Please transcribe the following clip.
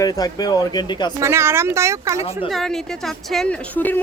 থাকবে, অর্গেন্ডি কাজ, মানে আরামদায়ক কালেকশন যারা নিতে চাচ্ছেন সুতির।